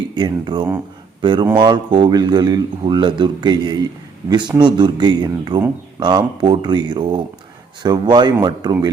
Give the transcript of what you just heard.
என்றும், பெருமாள் கோவில்களில் உள்ள துர்க்கையை விஷ்ணு துர்க்கை என்றும் நாம் போற்றுகிறோம். செவ்வாய் மற்றும்.